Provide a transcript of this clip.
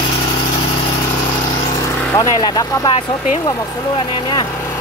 Con này là đã có 3 số tiến và 1 số lui anh em nha.